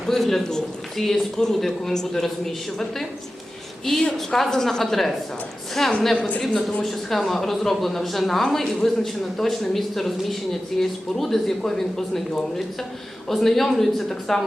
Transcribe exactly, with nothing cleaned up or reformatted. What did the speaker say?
Вигляду цієї споруди, яку він буде розміщувати, і вказана адреса. Схем не потрібно, тому що схема розроблена вже нами і визначено точне місце розміщення цієї споруди, з якою він ознайомлюється. Ознайомлюється так само.